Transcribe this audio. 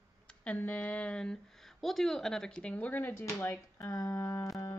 And then we'll do another cute thing. We're going to do like,